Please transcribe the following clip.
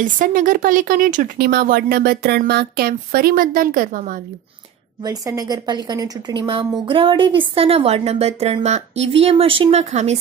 વલસાડ નગરપાલિકાની ચૂંટણીમાં ward number 3માં કેમ ફરી મતદાન કરવામાં આવ્યું? વલસાડ નગરપાલિકાની ચૂંટણીમાં મોગરાવાડી વિસ્તારના વોર્ડ નંબર 3માં ઈવીએમ મશીનમાં ખામી.